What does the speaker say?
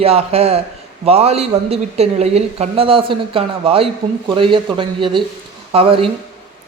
வாலி வந்துவிட்ட நிலையில் கண்ணதாசனுக்கான வாய்ப்பும் குறைய தொடங்கியது. அவரின்.